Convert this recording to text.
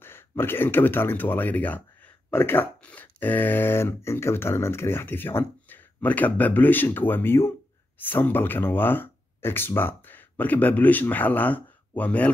Marka N capital inta waa laga dhigaa. Marka N capital inaad ka dhiga xatii fiican. Marka populationka waa mu, samplekana waa x bar. Marka population maxaa lahaa? Waa meel.